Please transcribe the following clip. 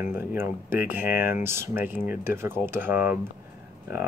You know, big hands making it difficult to hub.